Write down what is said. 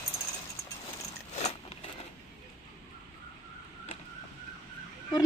ஒரு